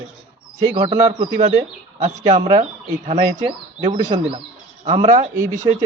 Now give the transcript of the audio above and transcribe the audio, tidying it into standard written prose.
সেই ঘটনার প্রতিবাদে আজকে আমরা এই থানায় এসে ডেপুটেশন দিলাম। আমরা এই বিষয়ে।